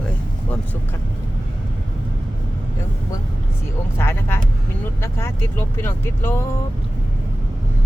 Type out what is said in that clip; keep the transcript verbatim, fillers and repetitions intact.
เอ้ยความสุขค่ะ เดี๋ยวเบิ่งสี่องศานะคะ มินุษนะคะ ติดลบพี่น้องติดลบ